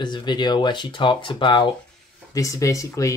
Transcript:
There's a video where she talks about this is basically